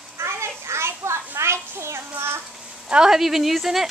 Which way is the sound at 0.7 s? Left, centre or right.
Right.